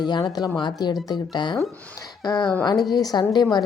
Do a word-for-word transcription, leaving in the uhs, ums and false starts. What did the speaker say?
யானத்தில் மாற்றி எடுத்துக்கிட்டேன். அன்றைக்கி சண்டே மாதிரி.